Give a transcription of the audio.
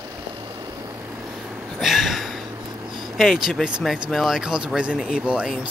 Hey, Chip Maximil, I called to Resident Evil. I am.